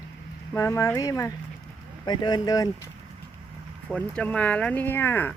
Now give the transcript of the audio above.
มามาวี่มา ไปเดินเดิน ฝนจะมาแล้วเนี่ย